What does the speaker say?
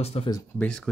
Stuff is basically.